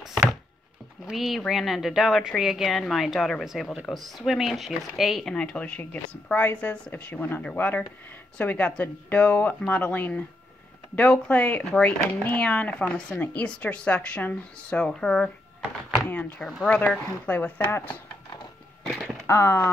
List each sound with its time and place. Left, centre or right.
1.0 s speech: centre
5.3 s a woman's voice: centre
16.1 s speech: centre
18.9 s speech: centre
19.2 s speech: left